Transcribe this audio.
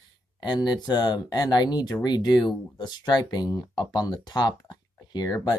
And it's and I need to redo the striping up on the top here, but